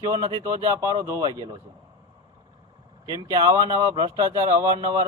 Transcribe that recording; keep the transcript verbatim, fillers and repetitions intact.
થયો નથી તો જ આ પારો ધોવાઈ ગયેલો છે. કેમ કે આવા નવા ભ્રષ્ટાચાર અવારનવાર.